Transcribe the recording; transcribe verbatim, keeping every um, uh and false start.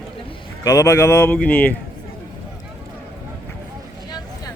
Galaba galaba bugün iyi.